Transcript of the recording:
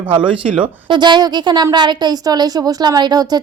ভালোই ছিল। তো যাই হোক, এখানে আমরা আরেকটা স্টলে এসে বসলাম, আর এটা হচ্ছে।